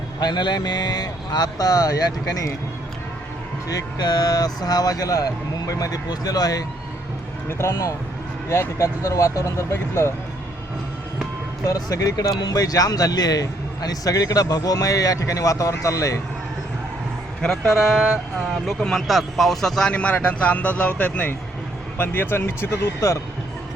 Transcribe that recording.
Final आहे, मी आता या ठिकाणी एक 6 वाजेला मुंबईमध्ये पोचलेलो आहे. मित्रांनो, या ठिकाणचं जर वातावरण जर बघितलं तर सगळीकडं मुंबई जाम झाली आहे आणि सगळीकडं भगवामय या ठिकाणी वातावरण चाललं आहे. खरं तर लोक म्हणतात पावसाचा आणि मराठ्यांचा अंदाज लावता येत नाही, पण याचं निश्चितच उत्तर.